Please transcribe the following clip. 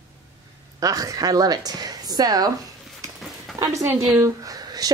Ugh, I love it. So I'm just gonna show